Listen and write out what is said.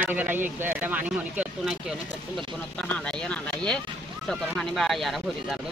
Mari félaiye, eçé mani honikka nai, kiyó nai, beggúnottú hañdaiye, hañdaiye, sokor faní ba yara fori zargói.